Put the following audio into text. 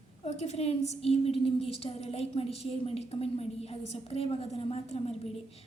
Okay friends, ಈ video ನಿಮಗೆ ಇಷ್ಟ ಆದರೆ ಲೈಕ್ ಮಾಡಿ, ಶೇರ್ ಮಾಡಿ, ಕಮೆಂಟ್ ಮಾಡಿ ಹಾಗೂ ಸಬ್ಸ್ಕ್ರೈಬ್ ಆಗೋದನ್ನು ಮಾತ್ರ ಮರಿಬೇಡಿ.